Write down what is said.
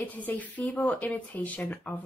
It is a feeble imitation of